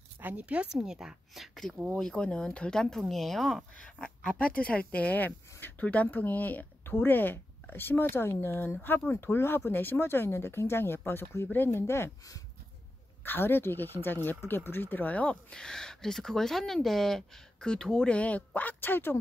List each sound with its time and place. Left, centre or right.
0.2 s a woman's voice: right; by 1.6 s centre
2.0 s speech: centre
3.7 s speech: centre; by 12.1 s left
13.2 s speech: left
15.5 s speech: centre; by 19.1 s left